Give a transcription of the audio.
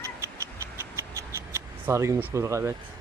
Sarı gümüş kuyruk, evet.